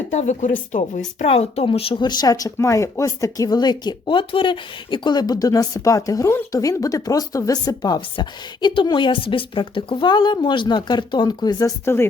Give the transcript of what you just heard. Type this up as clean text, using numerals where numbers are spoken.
Та використовую. Справа в тому, що горшечок має ось такі великі отвори, і коли буду насипати ґрунт, то він буде просто висипався. І тому я собі спрактикувала, можна картонкою застелити.